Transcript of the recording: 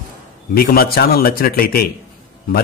మీకు మా ఛానల్ నచ్చినట్లయితే.